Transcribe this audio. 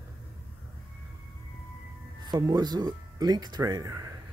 Famoso Link Trainer.